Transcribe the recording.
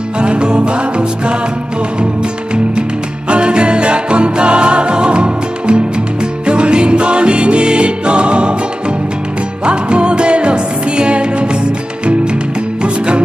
Algo va buscando, alguien le ha contado que un lindo niñito bajó de los cielos buscando.